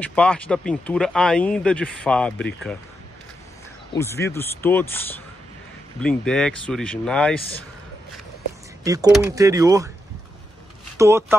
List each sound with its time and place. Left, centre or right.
0.0 s speech: centre
3.9 s speech: centre
8.8 s speech: centre
11.0 s speech: centre